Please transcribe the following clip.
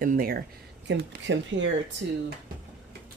In there compared to.